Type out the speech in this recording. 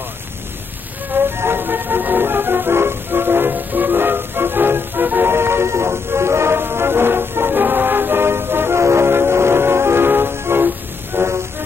(no speech)